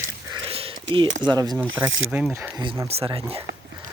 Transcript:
І зараз візьмемо третій вимір, візьмемо середнє.